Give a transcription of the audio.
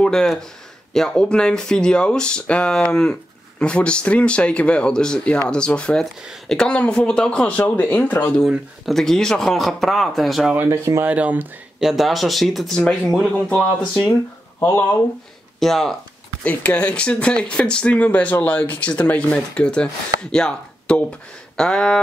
Voor de, ja, opneemvideo's. Maar voor de stream zeker wel. Dus ja, dat is wel vet. Ik kan dan bijvoorbeeld ook gewoon zo de intro doen. Dat ik hier zo gewoon ga praten en zo. En dat je mij dan, ja, daar zo ziet. Het is een beetje moeilijk om te laten zien. Hallo. Ja, ik vind streamen best wel leuk. Ik zit er een beetje mee te kutten. Ja, top.